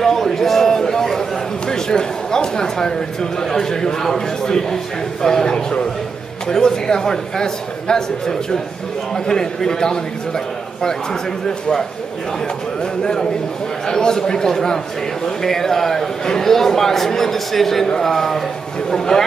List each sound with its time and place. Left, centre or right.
0.0 s a sound: centre
1.7 s a man's voice: centre
13.0 s a man's voice: centre